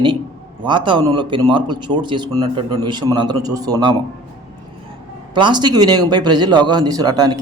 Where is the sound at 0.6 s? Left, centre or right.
Right.